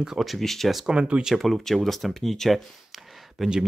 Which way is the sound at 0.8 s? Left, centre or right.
Centre.